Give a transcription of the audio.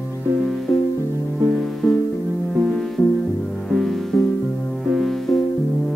(no speech)